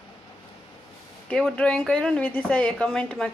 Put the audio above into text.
કેવું ડ્રોઈંગ કર્યું ને વિદિશાએ, કમેન્ટમાં.